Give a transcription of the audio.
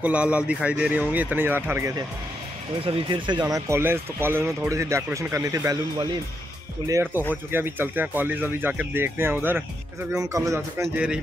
को लाल लाल दिखाई दे रही होंगी, इतने ज़्यादा ठर गए थे। तो सभी फिर से जाना है कॉलेज, तो कॉलेज में थोड़ी सी डेकोरेशन करनी थी बैलून वाली, तो लेट तो हो चुके हैं। अभी चलते हैं कॉलेज, अभी जाकर देखते हैं उधर। अभी हम कॉलेज आ चुके हैं, ये रही।